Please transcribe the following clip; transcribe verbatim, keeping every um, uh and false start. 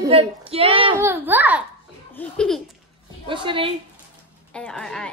Yeah. What's your name? A R I.